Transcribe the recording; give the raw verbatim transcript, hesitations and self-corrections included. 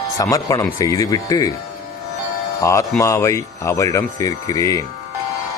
சமர்ப்பணம் செய்துவிட்டு ஆத்மாவை அவரிடம் சேர்க்கிறேன்.